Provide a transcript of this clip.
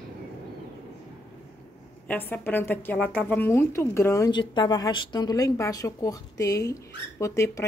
Essa planta aqui, ela tava muito grande, tava arrastando lá embaixo, eu cortei, botei pra